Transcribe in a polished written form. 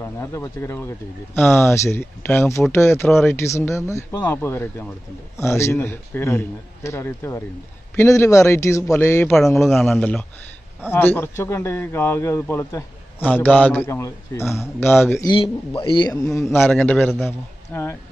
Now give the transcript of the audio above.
നേരത്തെ പച്ചക്കറികളൊക്കെ ചെയ്തിരുന്നു. ആ ശരി. ഡ്രാഗൺ ഫ്രൂട്ട് എത്ര വെറൈറ്റീസ് ഉണ്ട് എന്ന്? ഇപ്പോൾ 40 വെറൈറ്റി നമ്മുടെ അടുത്തുണ്ട്. അറിയുന്നത്, പേരറിയുന്നത്, പേരറിയാത്തത് അറിയുന്നത്. പിന്നെ ഇതിൽ വെറൈറ്റീസ് പല പഴങ്ങളും കാണാണ്ടല്ലോ. കുറച്ചൊക്കെ ഉണ്ട്. ഈ ഗാഗ് അതുപോലത്തെ. ആ, ഗാഗ്. നമ്മൾ ആ ഗാഗ്. ഈ നാരങ്ങന്റെ പേരെന്താ? അപ്പോൾ?